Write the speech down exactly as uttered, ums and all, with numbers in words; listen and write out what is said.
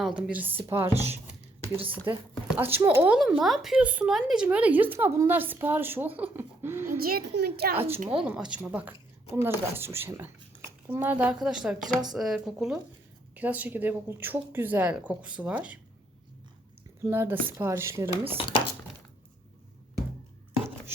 Aldım. Birisi sipariş. Birisi de. Açma oğlum, ne yapıyorsun anneciğim, öyle yırtma, bunlar sipariş oğlum. Yırtmayacağım. Açma oğlum, açma bak. Bunları da açmış hemen. Bunlar da arkadaşlar kiraz e, kokulu. Kiraz çekirdeği kokulu, çok güzel kokusu var. Bunlar da siparişlerimiz.